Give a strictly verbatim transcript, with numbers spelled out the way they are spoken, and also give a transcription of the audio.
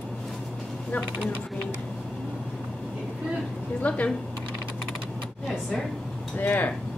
Nope, I'm gonna preen. Get your food. He's looking. There, sir. There.